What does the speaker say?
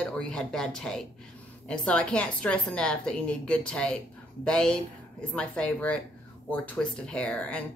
Or you had bad tape. And so I can't stress enough that you need good tape. Babe is my favorite, or Twisted Hair. And